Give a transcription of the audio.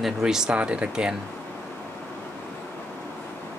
Then restart it again.